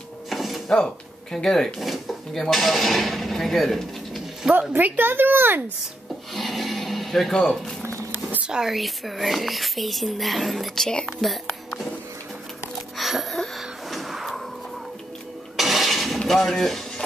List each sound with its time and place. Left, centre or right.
0.3 s drawer open or close: centre
0.7 s speech: centre
4.6 s speech: right
6.3 s a sound: centre
7.3 s speech: centre
8.6 s speech: centre
11.1 s music: centre
12.9 s music: centre
13.6 s a sound: centre
15.5 s a sound: centre
16.3 s speech: centre